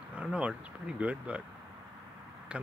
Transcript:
I don't know, it's pretty good, but kind